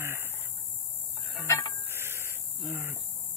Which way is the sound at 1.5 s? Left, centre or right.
Left.